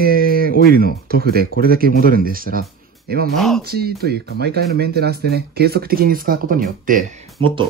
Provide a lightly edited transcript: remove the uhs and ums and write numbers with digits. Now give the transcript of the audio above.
オイルの塗布でこれだけ戻るんでしたら、まあ、毎日というか毎回のメンテナンスでね、継続的に使うことによって、もっと